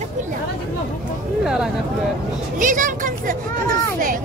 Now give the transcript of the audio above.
لا راه ناكلوها. لي جا نبقى نضرب فيه.